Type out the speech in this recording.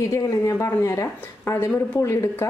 രീതി എങ്ങനെ ഞാൻ പറഞ്ഞുതരാം. ആദ്യം ഒരു പുളി എടുക്കുക.